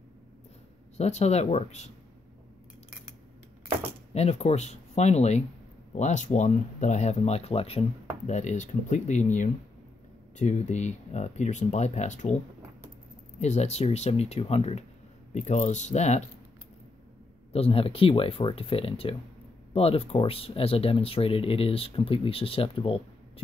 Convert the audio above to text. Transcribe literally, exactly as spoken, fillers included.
So that's how that works. And of course, finally, the last one that I have in my collection that is completely immune to the uh, Peterson bypass tool is that Series seventy-two hundred, because that doesn't have a keyway for it to fit into. But of course, as I demonstrated, it is completely susceptible